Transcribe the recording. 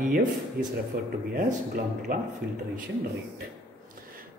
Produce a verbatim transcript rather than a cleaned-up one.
F is referred to be as glomerular filtration rate.